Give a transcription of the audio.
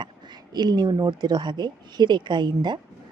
ಇಲ್ಲಿ ನೀವು ನೋಡ್ತಿರೋ ಹಾಗೆ ಹೀರೆಕಾಯಿಯಿಂದ.